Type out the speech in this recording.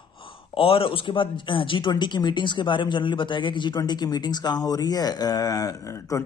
और उसके बाद G20 की मीटिंग्स के बारे में जनरली बताया गया कि G20 की मीटिंग्स कहाँ हो रही है।